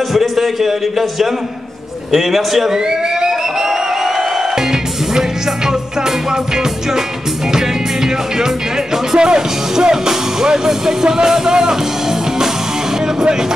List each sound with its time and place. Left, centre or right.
0.1 s a man's voice: centre
2.1 s music: centre
5.7 s music: centre
8.9 s speech: centre